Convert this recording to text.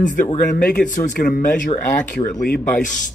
That we're going to make it so it's going to measure accurately by